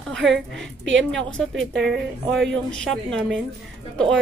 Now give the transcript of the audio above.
Or PM nyo ako sa Twitter or yung shop namin to order.